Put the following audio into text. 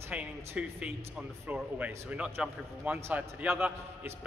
Maintaining 2 feet on the floor always. So we're not jumping from one side to the other, it's